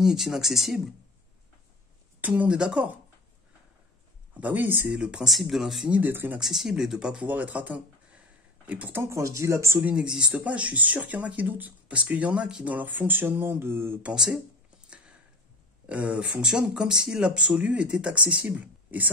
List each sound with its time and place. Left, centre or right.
0.0 s speech: centre
2.2 s speech: right
4.3 s speech: right
4.9 s speech: centre
5.2 s speech: centre
5.9 s speech: right
6.4 s speech: centre
7.2 s speech: right
8.9 s speech: right
9.9 s speech: centre
12.7 s speech: right
15.9 s speech: centre